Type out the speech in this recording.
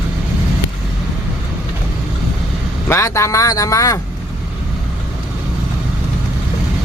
มาตามมาตามมา